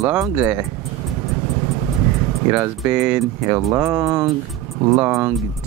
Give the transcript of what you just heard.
Long day. It has been a long, long